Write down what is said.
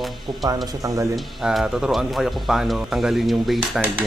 Kung paano siya tanggalin. Tuturuan ko kayo kung paano tanggalin yung base stand niya.